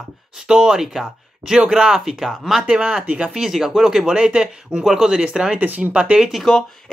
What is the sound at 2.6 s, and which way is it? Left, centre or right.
Speech, right.